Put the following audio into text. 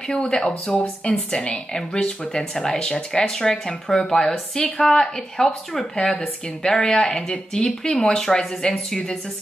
Peel that absorbs instantly, enriched with Centella asiatica extract and probiotica. It helps to repair the skin barrier and it deeply moisturizes and soothes the